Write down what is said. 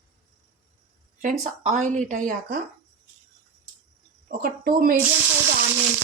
Friends, oil heat అయ్యాక ఒక 2 medium size onions.